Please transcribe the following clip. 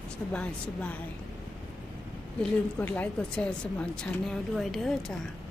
สบายสบาย อย่าลืมกดไลค์กดแชร์สมรชาแนลด้วยเด้อจ้า